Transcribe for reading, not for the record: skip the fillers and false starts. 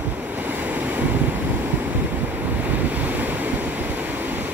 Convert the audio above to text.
(no speech)